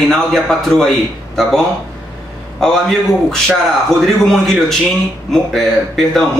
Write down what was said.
Reinaldo e a patroa aí, tá bom? Ao amigo xará Rodrigo Monguilhotini, perdão,